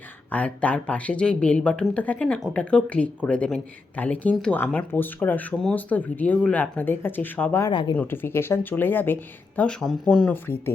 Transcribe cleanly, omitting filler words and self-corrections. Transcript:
আর তার পাশে যে ওই বেল বাটনটা থাকে না, ওটাকেও ক্লিক করে দেবেন। তাহলে কিন্তু আমার পোস্ট করা সমস্ত ভিডিওগুলো আপনাদের কাছে সবার আগে নোটিফিকেশান চলে যাবে, তাও সম্পূর্ণ ফ্রিতে।